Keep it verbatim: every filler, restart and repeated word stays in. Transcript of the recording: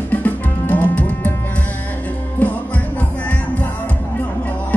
ขอบคุณแฟนๆพวกแฟนแฟนทำทอง